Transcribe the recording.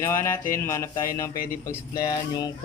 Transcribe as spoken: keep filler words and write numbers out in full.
Ginawa natin, manap tayo ng pwede pag-supplyan yung.